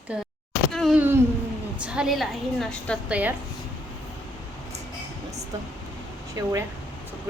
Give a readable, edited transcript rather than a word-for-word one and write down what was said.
तर झालेला आहे नाश्ता तयार. मस्त शेवळ्या सगळं.